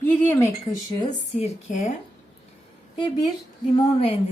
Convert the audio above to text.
1 yemek kaşığı sirke ve 1 limon rendesi.